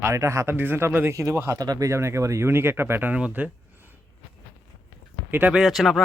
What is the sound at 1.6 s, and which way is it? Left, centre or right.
Speech, right.